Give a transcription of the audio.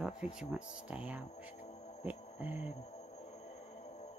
Don't think she wants to stay out. She's a bit.